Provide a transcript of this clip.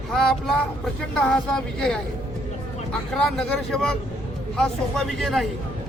हा आपला प्रचंड हा असा विजय आहे. 11 नगरसेवक हा सोपा विजय नाही.